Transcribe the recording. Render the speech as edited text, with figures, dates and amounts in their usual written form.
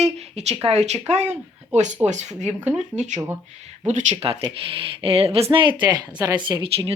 І чекаю, чекаю, ось-ось вімкнуть, нічого. Буду чекати. Ви знаєте, зараз я відчиню.